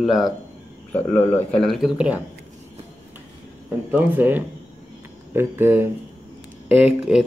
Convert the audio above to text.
Los Skylanders que tú creas. Entonces, este es.